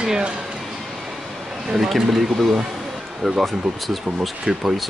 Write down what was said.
Ja. Og de kæmpe Lego-bidder. Jeg vil godt finde på på et tidspunkt måske købe Paris.